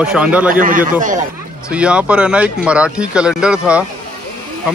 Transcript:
शानदार लगे मुझे तो। यहाँ पर है ना एक मराठी कैलेंडर था। हम।